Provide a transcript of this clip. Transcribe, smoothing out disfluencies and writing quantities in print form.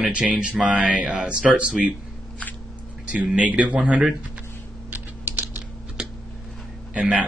Going to change my start sweep to negative 100, and that